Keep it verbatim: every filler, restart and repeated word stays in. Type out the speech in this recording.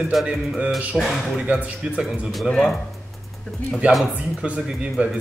Hinter dem äh, Schuppen, wo die ganze Spielzeug und so drin war. Und wir haben uns sieben Küsse gegeben, weil wir